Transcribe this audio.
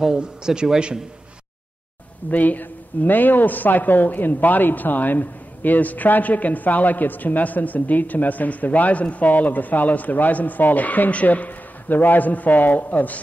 Whole situation. The male cycle in body time is tragic and phallic, its tumescence and detumescence, the rise and fall of the phallus, the rise and fall of kingship, the rise and fall of